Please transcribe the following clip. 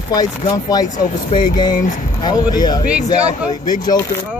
Fights, gunfights over spade games. Over the big Joker. Big Joker.